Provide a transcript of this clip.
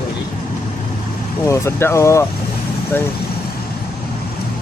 Oh, sedap awak. Tanya.